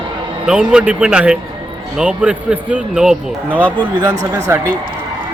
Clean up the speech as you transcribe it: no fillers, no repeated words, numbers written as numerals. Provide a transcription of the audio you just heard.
ग्राउंडवर डिपेंड आहे. Navapur express news, Navapur. Navapur विधानसभेसाठी.